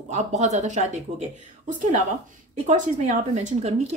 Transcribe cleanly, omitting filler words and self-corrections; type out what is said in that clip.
आप बहुत ज़्यादा शायद देखोगे। उसके अलावा एक और चीज़ मैं यहाँ पे मेंशन करूँगी कि।